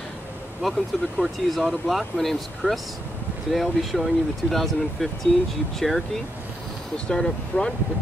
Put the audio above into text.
Welcome to the Cortese Autobloc. My name's Chris. Today I'll be showing you the 2015 Jeep Cherokee. We'll start up front with